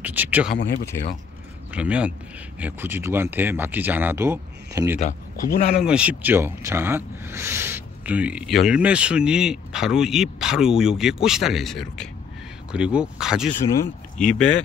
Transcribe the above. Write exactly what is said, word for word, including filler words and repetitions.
또 직접 한번 해보세요. 그러면 예, 굳이 누구한테 맡기지 않아도 됩니다. 구분하는 건 쉽죠. 자, 열매순이 바로 이 바로 여기에 꽃이 달려 있어요. 이렇게. 그리고 가지순은 잎에.